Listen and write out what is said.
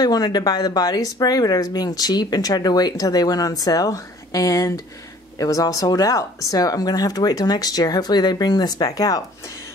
I wanted to buy the body spray, but I was being cheap and tried to wait until they went on sale, and it was all sold out. So I'm going to have to wait till next year. Hopefully they bring this back out.